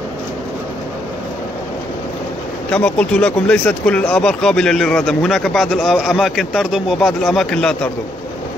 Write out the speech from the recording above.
كما قلت لكم ليست كل الآبار قابلة للردم، هناك بعض الأماكن تردم وبعض الأماكن لا تردم.